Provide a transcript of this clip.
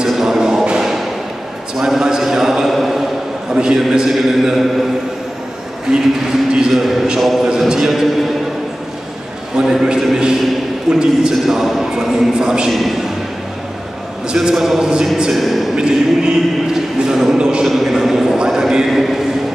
IZH überhaupt. 32 Jahre habe ich hier im Messegelände Ihnen diese Schau präsentiert und ich möchte mich und die IZH von Ihnen verabschieden. Es wird 2017, Mitte Juni, mit einer Hundeausstellung in Hannover weitergehen.